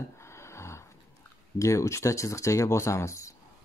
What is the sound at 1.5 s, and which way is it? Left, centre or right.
Speech, left.